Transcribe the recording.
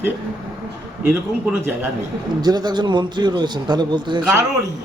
এরকম কোনো জায়গা নেই। জেলাতে একজন মন্ত্রীও রয়েছেন, তাহলে বলতে চাইছেন কারোরই।